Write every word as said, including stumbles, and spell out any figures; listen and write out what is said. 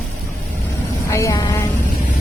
Ayan.